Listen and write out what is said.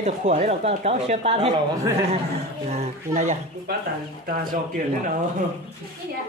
Tus qhuam thiab los koj rau siab pab thiab. Li no yog.